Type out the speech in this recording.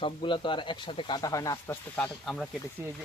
সবগুলা তো আর একসাথে কাটা হয় না, আস্তে আস্তে আমরা কেটেছি। এই যে।